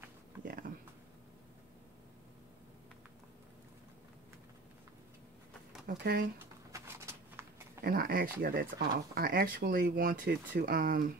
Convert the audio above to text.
Yeah. Okay. And I actually, yeah, that's off. I actually wanted to